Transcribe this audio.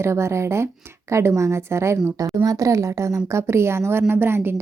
നിറപറയുടെ കടുമാങ്ങച്ചാറായിരുന്നു കേട്ടോ. അത് മാത്രമല്ല കേട്ടോ, നമുക്ക് ആ പ്രിയ എന്ന് പറഞ്ഞ ബ്രാൻഡിന്റെ